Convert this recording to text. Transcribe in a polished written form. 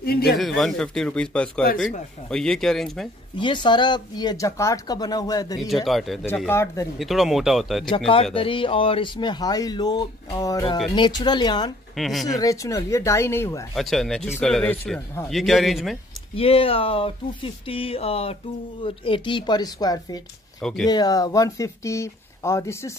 This is 150 rupees per square feet. और ये क्या रेंज में? ये सारा ये जकाट का बना हुआ है दरी। जकाट है, दरी, जकाट दरी। ये थोड़ा मोटा होता है, जकाट दरी, और इसमें हाई लो और natural yarn. This is natural, ये डाई नहीं हुआ है। अच्छा, नेचुरल कलर है। हाँ, ये क्या रेंज में? ये 250 280 पर स्क्वायर फीट। ये 150 और this is.